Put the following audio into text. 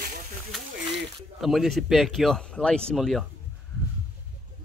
O tamanho desse pé aqui, ó. Lá em cima ali, ó.